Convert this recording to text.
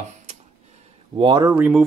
Water removal.